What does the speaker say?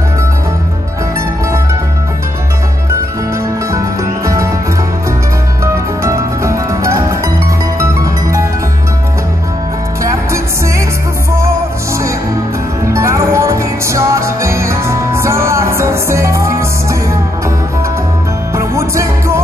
Captain sinks before the ship. I don't wanna be in charge of this. Sound like it's unsafe here still. But I would take.